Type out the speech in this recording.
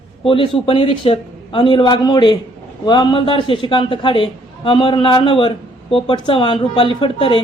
Police उपनिरीक्षक अनिल वाघमोडे व अंमलदार शशिकांत खाडे, अमर नारनवर, पोपट चव्हाण, रुपाली फडतरे.